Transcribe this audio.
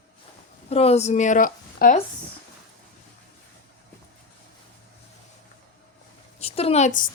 Розмір S. 14.